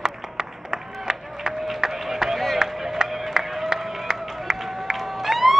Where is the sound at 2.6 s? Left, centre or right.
Centre.